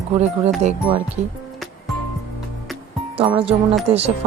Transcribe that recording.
ঘুরে ঘুরে দেখবো আর কি। তো আমরা যমুনাতে এসে।